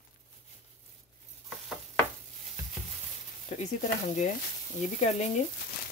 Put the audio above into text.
तो इसी तरह हम जो है ये भी कर लेंगे।